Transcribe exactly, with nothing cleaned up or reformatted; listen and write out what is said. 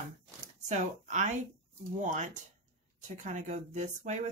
So I want to kind of go this way with